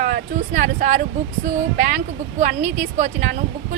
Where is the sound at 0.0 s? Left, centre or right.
Right.